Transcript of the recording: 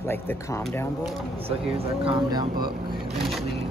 Like the calm down book. So here's our calm down book. Eventually.